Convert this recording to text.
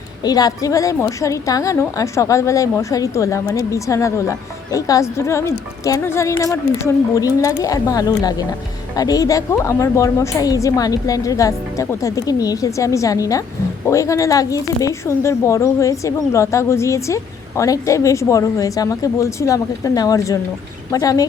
এই রাত্রিবেলায় মশারি টাঙানো আর সকালবেলায় মশারি তোলা, মানে বিছানা তোলা, এই কাজ দুটো আমি কেন জানি না আমার ভীষণ বোরিং লাগে আর ভালোও লাগে না। আর এই দেখো আমার বরমশাই এই যে মানি প্ল্যান্টের গাছটা কোথা থেকে নিয়ে এসেছে আমি জানি না, ও এখানে লাগিয়েছে, বেশ সুন্দর বড় হয়েছে এবং লতা গজিয়েছে, অনেকটাই বেশ বড় হয়েছে। আমাকে বলছিল আমাকে একটা নেওয়ার জন্য, বাট আমি।